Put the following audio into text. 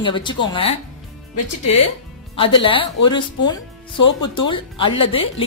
நீங்க வச்சுக்கோங்க. வச்சுட்டு அதுல ஒரு ஸ்பூன் சோப்பு தூள் அல்லது